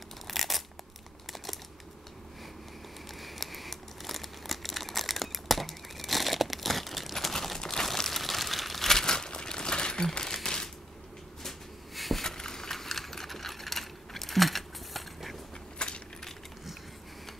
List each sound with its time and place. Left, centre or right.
0.3 s tearing: centre
3.2 s crumpling: centre; by 10.0 s left
10.1 s a sound: centre
11.4 s snort: centre
12.2 s a sound: centre
12.7 s sewing machine: centre
15.8 s keys jangling: left